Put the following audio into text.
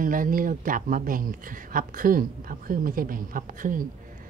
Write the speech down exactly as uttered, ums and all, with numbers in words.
แล้วนี่เราจับมาแบ่งพับครึ่ง พับครึ่งไม่ใช่แบ่งพับครึ่ง